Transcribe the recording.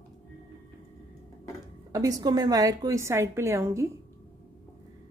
अब इसको मैं वायर को इस साइड पे ले आऊँगी।